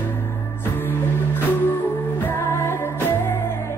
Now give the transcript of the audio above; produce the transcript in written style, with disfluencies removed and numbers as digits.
In the cool light of day.